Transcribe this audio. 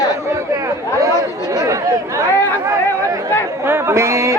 May.